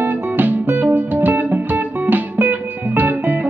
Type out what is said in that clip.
(no speech)